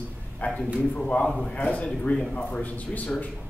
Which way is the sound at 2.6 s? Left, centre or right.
Left.